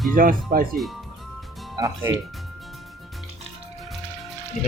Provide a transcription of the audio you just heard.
This one spicy. Okay.